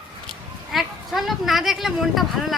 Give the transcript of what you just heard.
এক ঝলক না দেখলে মনটা ভালো লাগে।